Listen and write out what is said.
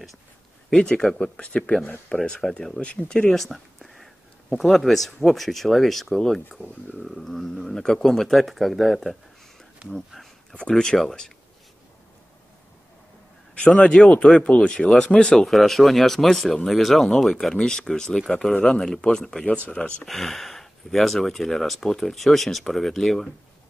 Видите, как вот постепенно это происходило? Очень интересно. Укладывается в общую человеческую логику, на каком этапе, когда это, ну, включалось. Что наделал, то и получил. Осмыслил хорошо, не осмыслил, навязал новые кармические узлы, которые рано или поздно придется развязывать или распутывать. Все очень справедливо.